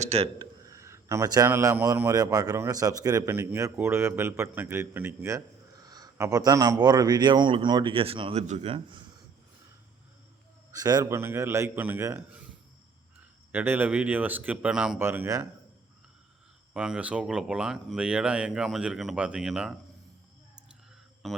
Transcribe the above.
Estate. நம்ம சேனலை முதன் முறையாக பார்க்குறவங்க சப்ஸ்கிரைப் பண்ணிக்கோங்க, கூடவே பெல் பட்டனை கிளிக் பண்ணிக்கோங்க. அப்போ தான் நான் போடுற வீடியோ உங்களுக்கு நோட்டிஃபிகேஷன் வந்துட்டுருக்கேன். ஷேர் பண்ணுங்கள், லைக் பண்ணுங்கள். இடையில வீடியோவை ஸ்கிப் பண்ணாமல் பாருங்கள். வாங்க ஷோக்குள்ளே போகலாம். இந்த இடம் எங்கே அமைஞ்சிருக்குன்னு பார்த்தீங்கன்னா, நம்ம